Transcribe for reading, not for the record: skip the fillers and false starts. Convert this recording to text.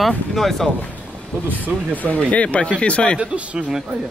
E nós, Saulo? Todo sujo, sangue. E aí, pai, o que é isso aí? Dedo sujo, né?